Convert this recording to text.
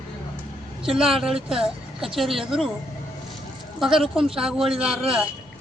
ಜಿಲ್ಲಾ ಆಡಳಿತ ಕಚೇರಿ ಎದುರು ಬಗರ್ಹುಕುಂ ಸಾಗುವಳಿದಾರರ.